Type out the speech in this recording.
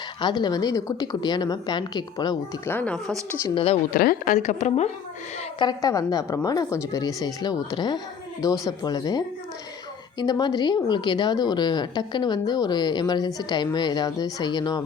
அதில் வந்து இந்த குட்டி குட்டியாக நம்ம பேன் கேக் போல் ஊற்றிக்கலாம். நான் ஃபஸ்ட்டு சின்னதாக ஊற்றுறேன். அதுக்கப்புறமா கரெக்டாக வந்த அப்புறமா நான் கொஞ்சம் பெரிய சைஸில் ஊற்றுறேன், தோசை போலவே. இந்த மாதிரி உங்களுக்கு ஏதாவது ஒரு டக்குன்னு வந்து ஒரு எமர்ஜென்சி டைமு ஏதாவது செய்யணும்.